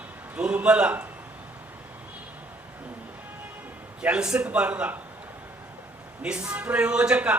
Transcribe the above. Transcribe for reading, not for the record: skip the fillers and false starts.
ದುರ್ಬಲ, ಕೆಲಸಕ್ಕೆ ಬಾರದ, ನಿಷ್ಪ್ರಯೋಜಕ.